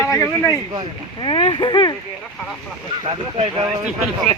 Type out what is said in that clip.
গেল নাই।